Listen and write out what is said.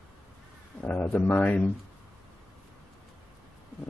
The main